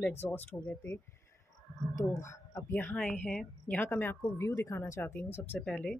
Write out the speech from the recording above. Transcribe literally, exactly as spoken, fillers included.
Exhaust हो गए थे। तो अब यहाँ आए हैं, यहाँ का मैं आपको व्यू दिखाना चाहती हूँ सबसे पहले।